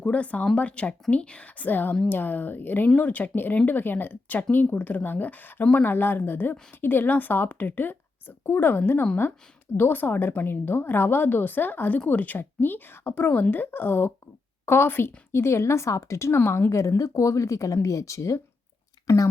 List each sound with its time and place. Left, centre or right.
0.0 s a woman's voice: left